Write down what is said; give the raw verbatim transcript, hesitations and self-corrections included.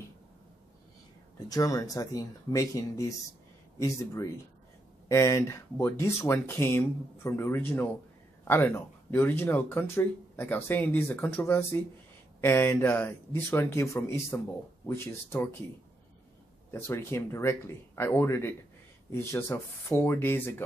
The Germans, I think, making this is the breed. And but this one came from the original, I don't know, the original country. Like I was saying, this is a controversy. And uh, this one came from Istanbul, which is Turkey. That's where it came directly. I ordered it. It's just a four days ago.